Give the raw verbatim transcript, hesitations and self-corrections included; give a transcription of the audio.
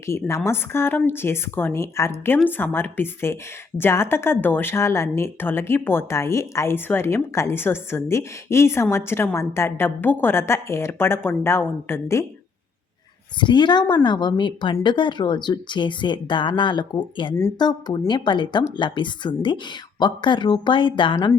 నమస్కారం చేసుకొని అర్ఘ్యం సమర్పిస్తే జాతక దోషాలన్నీ తొలగిపోతాయి, ఐశ్వర్యం కలిసొస్తుంది. ఈ సంవత్సరం అంతా డబ్బు కొరత ఏర్పడకుండా ఉంటుంది. శ్రీరామనవమి పండుగ రోజు చేసే దానాలకు ఎంతో పుణ్య ఫలితం లభిస్తుంది. ఒక్క రూపాయి దానం.